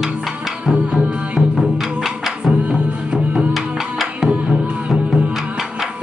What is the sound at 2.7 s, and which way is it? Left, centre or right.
Music, centre.